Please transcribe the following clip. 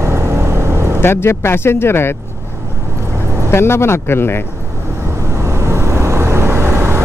त्यात जे पॅसेंजर आहेत त्यांना पण अक्कल नाही.